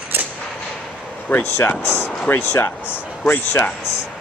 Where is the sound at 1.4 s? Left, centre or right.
Left.